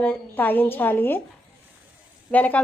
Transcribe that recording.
తాగించాలి. వెనకాల.